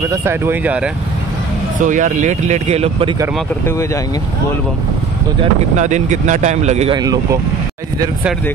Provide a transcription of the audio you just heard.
शायद वहीं जा रहे हैं। सो यार लेट लेट के लोग परिक्रमा करते हुए जाएंगे बोल बम। तो यार कितना दिन कितना टाइम लगेगा इन लोग को। इधर साइड देख।